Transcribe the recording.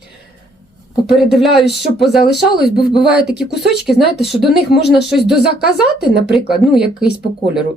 Попередивляюсь, що позалишалось, бо бувають такі кусочки, знаєте, що до них можна щось дозаказати, наприклад, ну, якийсь по кольору.